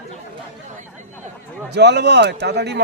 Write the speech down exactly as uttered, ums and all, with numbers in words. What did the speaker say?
জল বয় তাড়াতাড়ি।